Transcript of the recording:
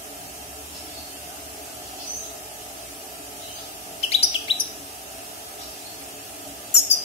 (no speech)